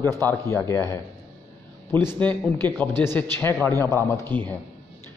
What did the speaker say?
गिरफ्तार किया गया है। पुलिस ने उनके कब्जे से 6 गाड़ियां बरामद की हैं।